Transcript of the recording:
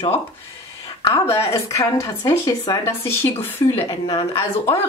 Job. Aber es kann tatsächlich sein, dass sich hier Gefühle ändern. Also eure